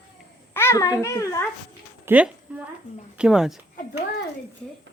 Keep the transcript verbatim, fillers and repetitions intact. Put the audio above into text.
কে? কি মাছ?